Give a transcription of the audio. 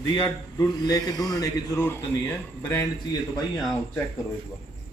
दिया लेके ढूंढने की जरूरत नहीं है, ब्रांड चाहिए तो भाई यहाँ चेक करो एक बार।